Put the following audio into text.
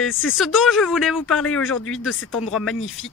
C'est ce dont je voulais vous parler aujourd'hui, de cet endroit magnifique.